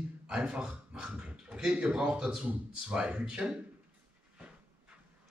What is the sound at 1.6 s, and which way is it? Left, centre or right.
Speech, right.